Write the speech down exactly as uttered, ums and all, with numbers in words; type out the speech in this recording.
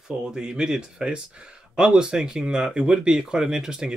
For the MIDI interface, I was thinking that it would be quite an interesting